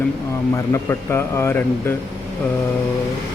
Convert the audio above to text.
മരണപ്പെട്ട ആ രണ്ട്.